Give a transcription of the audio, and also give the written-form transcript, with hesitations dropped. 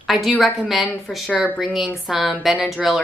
I do recommend for sure bringing some Benadryl or